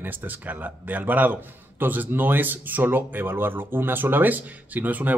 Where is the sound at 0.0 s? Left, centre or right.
Right.